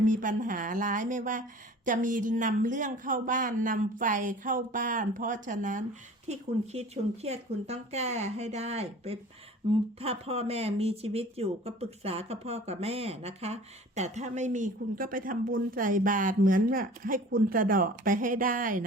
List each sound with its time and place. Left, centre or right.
0.0 s a woman's voice: right